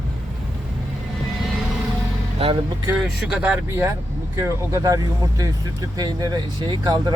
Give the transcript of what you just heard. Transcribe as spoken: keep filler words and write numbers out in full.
Yani bu köy şu kadar bir yer. Bu köy o kadar yumurtayı, sütü, peyniri şeyi kaldır.